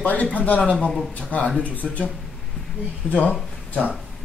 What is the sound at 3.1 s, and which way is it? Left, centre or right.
Speech, left.